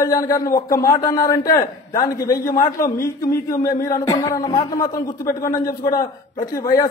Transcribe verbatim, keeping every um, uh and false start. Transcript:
కళ్యాణ్ గారిని ఒక్క మాట అన్నారంటే దానికి వెయ్యి మాటలు మీకు మీకు మీరు అనుకున్నారన్న మాట మాత్రం గుర్తుపెట్టుకోండి అని చెప్పి కూడా ప్రతి వైఎస్.